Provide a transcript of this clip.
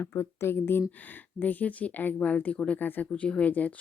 প্রত্যেক দিন দেখেছি এক বালতি করে কাচাকুচি হয়ে যায়।